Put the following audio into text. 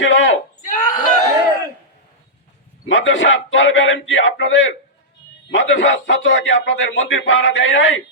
ছিল? মাদ্রাসা তালেবে আলেম কি আপনাদের, মাদ্রাসার ছাত্ররা কি আপনাদের মন্দির পাহারা দেয় নাই?